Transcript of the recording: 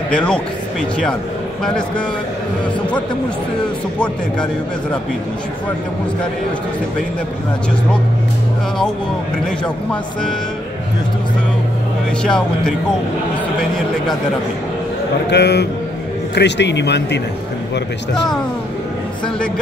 De loc special. Mai ales că sunt foarte mulți suporteri care iubesc Rapidul și foarte mulți care, eu știu, se perindă prin acest loc, au prilejul acum să, eu știu, să își ia un tricou, un suvenir legat de Rapid. Parcă crește inima în tine când vorbești așa. Da, sunt legat.